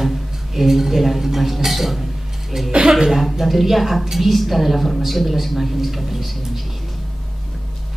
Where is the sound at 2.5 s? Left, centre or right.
Centre.